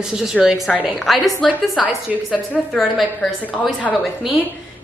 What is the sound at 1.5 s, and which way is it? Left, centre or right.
Speech, centre.